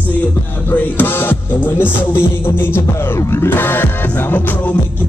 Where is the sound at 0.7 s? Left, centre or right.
Left.